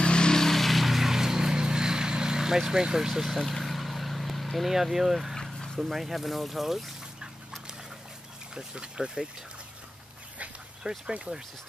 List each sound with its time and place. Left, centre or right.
0.0 s vehicle: left
0.3 s vehicle: centre
0.6 s vehicle: centre
1.1 s vehicle: centre
3.2 s vehicle: centre
4.6 s speech: centre
8.5 s speech: right
10.8 s speech: right